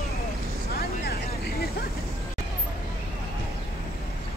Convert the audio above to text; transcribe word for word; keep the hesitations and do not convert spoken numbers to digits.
Anda.